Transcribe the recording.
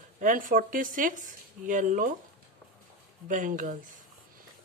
And 46 yellow bangles.